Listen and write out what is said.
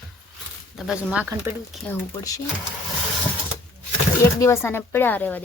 તો બાજુ માખણ પડ્યું, ખેવું પડશે. એક દિવસ આને પડ્યા રહેવા.